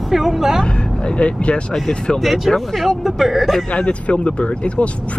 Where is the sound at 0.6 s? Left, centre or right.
Left.